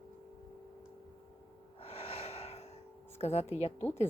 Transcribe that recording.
Сказати: "Я тут і